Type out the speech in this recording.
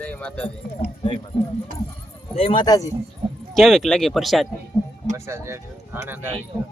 જય માતાજી. જય માતાજી. કેવીક લાગી પ્રસાદ? વરસાદ આનંદ આવી ગયો.